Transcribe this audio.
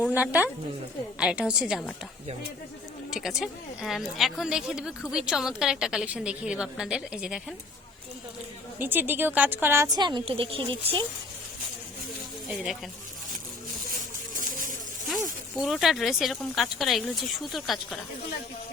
ওড়নাটা আর এটা হচ্ছে জামাটা। ঠিক আছে, এখন দেখিয়ে দেবো খুবই চমৎকার একটা কালেকশন দেখিয়ে দেবো আপনাদের। এই যে দেখেন, নিচের দিকেও কাজ করা আছে, আমি একটু দেখিয়ে দিচ্ছি। এই যে দেখেন, পুরোটা ড্রেস এরকম কাজ করা, এগুলো হচ্ছে সুতোর কাজ করা।